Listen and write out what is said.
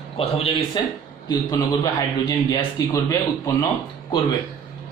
কথা বোঝা গেছে? কি উৎপন্ন করবে? হাইড্রোজেন গ্যাস কি করবে? উৎপন্ন করবে।